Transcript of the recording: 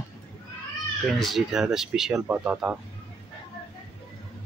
كاين الزيت هذا spécial بطاطا.